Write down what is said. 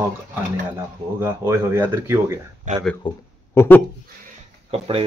आने वाला होगा। ओए होए, इधर की हो गया? ए देखो कपड़े।